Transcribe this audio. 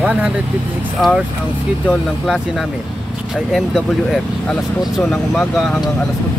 156 hours ang schedule ng klase namin ay MWF, alas 8 ng umaga hanggang alas 8.